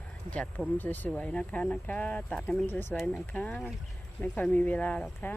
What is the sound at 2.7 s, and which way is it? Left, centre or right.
Speech, left.